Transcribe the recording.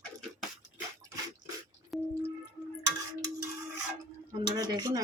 বন্ধুরা দেখুন।